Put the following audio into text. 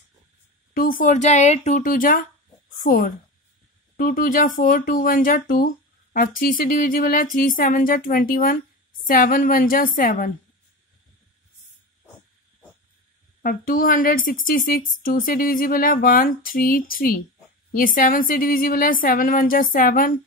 2 4 जा 8, 2 2 जा 4, 2 2 जा 4, 2 1 जा 2। अब 3 से डिविजिबल है, 3 7 जा 21, 7 1 जा 7। अब 266 2 से डिविजिबल है, 1 3 3, ये 7 से डिविजिबल है, 7 1 जा 7।